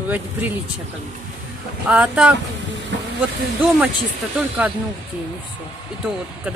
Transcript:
Ради приличия как бы. А так, вот дома чисто только одну в день, и все. И то вот, когда